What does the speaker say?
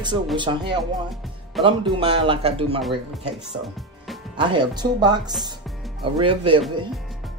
I wish I had one, but I'm gonna do mine like I do my regular cake. So I have 2 boxes of red velvet.